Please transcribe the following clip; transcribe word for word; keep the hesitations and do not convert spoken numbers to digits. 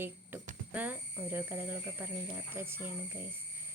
ഓരോ കഥകളൊക്കെ പറഞ്ഞ് യാത്ര ചെയ്യാണ് ഗൈസ്.